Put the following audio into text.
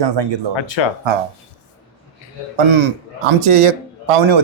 सांगितलं होतं. हा, पण आमचे एक पाहुणे होते.